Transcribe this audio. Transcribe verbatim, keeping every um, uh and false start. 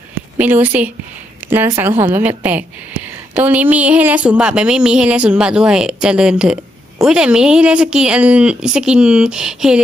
ไม่รู้สิ นางสังหรณ์มันแปลกๆ ตรงนี้มีให้แลกศูนย์บาทไหมไม่มีให้แลกศูนย์บาทด้วยเจริญเถอะ อุ้ยแต่มีให้แลก skin อัน skin เฮ